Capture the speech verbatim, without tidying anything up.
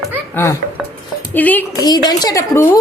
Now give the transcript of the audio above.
ఆ. ఇది ఈ దంచేటప్పుడు.